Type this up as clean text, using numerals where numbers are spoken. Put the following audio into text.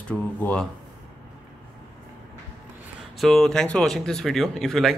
To Goa. So thanks for watching this video. If you like